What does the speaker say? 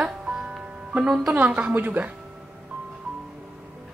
Menuntun langkahmu juga.